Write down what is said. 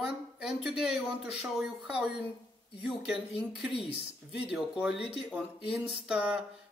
And today I want to show you how you can increase video quality on Insta.